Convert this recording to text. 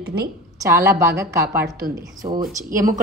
చాలా బాగా కాపాడుతుంది. సో ఎముకలు.